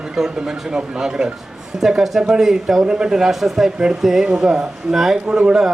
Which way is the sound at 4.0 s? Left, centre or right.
Centre.